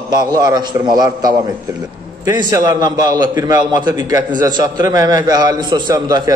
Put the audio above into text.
Bağlı araşdırmalar davam etdirilir. Pensiyalarla bağlı bir məlumatı diqqətinizə çatdırım. Əmək və Əhalinin Sosial Müdafiəsi.